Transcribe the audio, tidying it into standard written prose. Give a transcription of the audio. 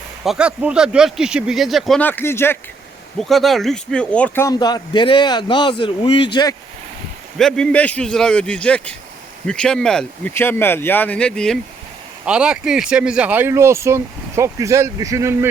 Fakat burada 4 kişi bir gece konaklayacak. Bu kadar lüks bir ortamda dereye nazır uyuyacak ve 1500 lira ödeyecek. Mükemmel, mükemmel. Yani ne diyeyim? Araklı ilçemize hayırlı olsun. Çok güzel düşünülmüş.